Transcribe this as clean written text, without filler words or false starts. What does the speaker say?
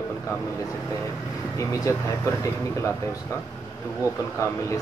अपन काम में ले सकते हैं। Imager hyper technical आता है उसका, तो वो अपन काम में ले।